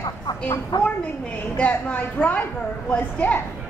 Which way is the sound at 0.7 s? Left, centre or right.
Left.